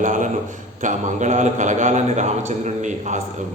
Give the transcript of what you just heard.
మంగళాలు కలగాలని రామచంద్రుణ్ణి.